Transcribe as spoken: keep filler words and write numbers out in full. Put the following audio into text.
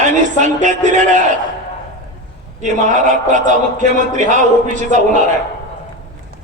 यांनी संकेत दिलेले आहेत की महाराष्ट्राचा मुख्यमंत्री हा ओबीसीचा होणार आहे.